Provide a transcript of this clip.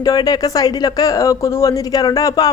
വിൻഡോയുടെയൊക്കെ സൈഡിലൊക്കെ കൊതുക് വന്നിരിക്കാറുണ്ട്. അപ്പോൾ